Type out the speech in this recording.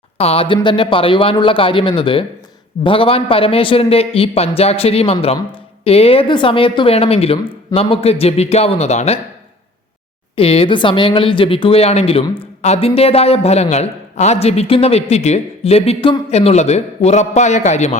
ആദ്യം തന്നെ പറയുവാനുള്ള കാര്യമെന്നത്, ഭഗവാൻ പരമേശ്വരന്റെ ഈ പഞ്ചാക്ഷരി മന്ത്രം ഏത് സമയത്തു വേണമെങ്കിലും നമുക്ക് ജപിക്കാവുന്നതാണ്. ഏത് സമയങ്ങളിൽ ജപിക്കുകയാണെങ്കിലും അതിന്റേതായ ഫലങ്ങൾ ആ ജപിക്കുന്ന വ്യക്തിക്ക് ലഭിക്കും എന്നുള്ളത് ഉറപ്പായ കാര്യമാണ്.